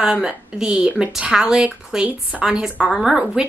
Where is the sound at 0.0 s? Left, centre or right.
Centre.